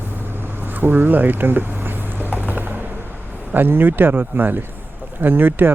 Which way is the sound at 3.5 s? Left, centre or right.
Right.